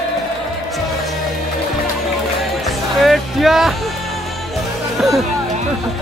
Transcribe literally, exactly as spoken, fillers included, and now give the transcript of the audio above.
Eh dia.